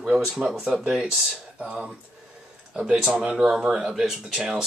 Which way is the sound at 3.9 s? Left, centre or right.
Centre.